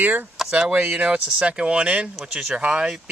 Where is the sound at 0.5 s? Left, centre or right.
Centre.